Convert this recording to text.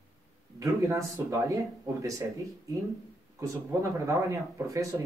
Drugi dan so dalje ob 10. In ko so popoldne predavanja, profesorji.